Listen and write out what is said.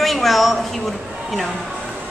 Doing well, he would.